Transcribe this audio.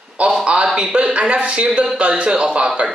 of our people and have shaped the culture of our country.